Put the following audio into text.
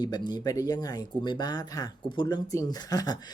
แบบนี้ไปได้ยังไง กูไม่บ้าค่ะ กูพูดเรื่องจริงค่ะ